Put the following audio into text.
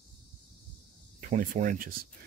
24 inches.